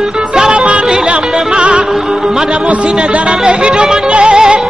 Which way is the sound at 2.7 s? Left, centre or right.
Right.